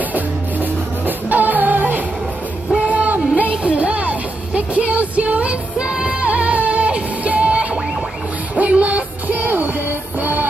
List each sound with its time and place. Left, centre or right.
0.1 s music: right